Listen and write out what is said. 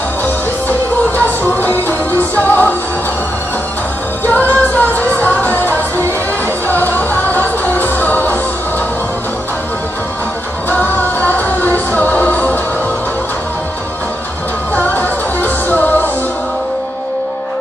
Τη σιγουριά σου μη γυρίσω. Κι όλα όσα ζήσαμε να σβήσω, θα τα σβήσω. Θα τα σβήσω. Θα τα σβήσω.